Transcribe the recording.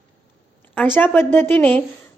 अशा पद्धतीने.